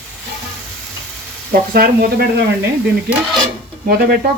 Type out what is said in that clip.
ఒకసారి మూత పెడదామండి. దీనికి మూత పెట్టి.